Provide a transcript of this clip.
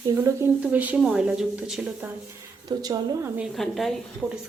এগুলো কিন্তু বেশি ময়লাযুক্ত ছিল তাই। তো চলো আমি এখানটায় পরিষ্কার।